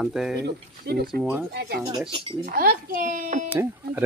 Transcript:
Pantai ini semua, nah, guys. Oke. Ada.